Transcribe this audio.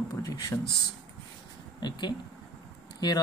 Projections. Okay, here.